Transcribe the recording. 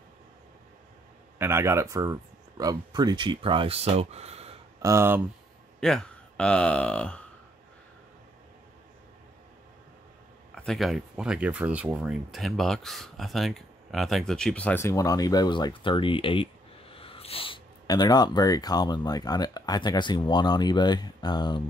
And I got it for a pretty cheap price. So, yeah. I think what I give for this Wolverine, 10 bucks, I think. I think the cheapest I seen one on eBay was like 38. And they're not very common. Like, I think I seen one on eBay.